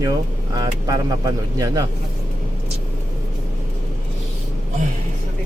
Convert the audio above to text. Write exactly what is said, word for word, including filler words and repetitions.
Nyo at para mapanood niya, no?